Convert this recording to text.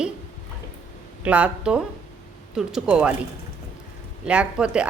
క్లాత్తో తుడుచుకోవాలి. లేకపోతే.